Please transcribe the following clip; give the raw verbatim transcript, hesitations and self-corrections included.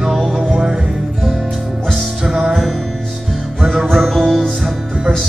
All the way to the Western Islands, where the rebels had the best.